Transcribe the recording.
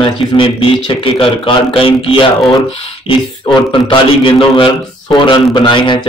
Matches में 20 छक्के का रिकॉर्ड कायम किया और 45 गेंदों पर 100 रन बनाए हैं।